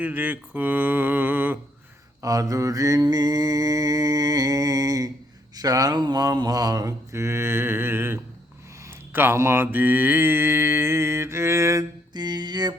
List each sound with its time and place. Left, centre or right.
0.0 s mantra: right
2.2 s mantra: right
3.1 s mantra: right
9.7 s mantra: right
12.1 s a sound: right